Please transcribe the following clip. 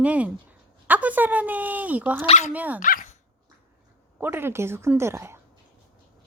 는 아구 잘하네 이거 하나면 꼬리를 계속 흔들어요.